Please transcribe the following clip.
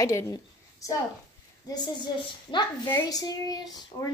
I didn't. So, this is just not very serious or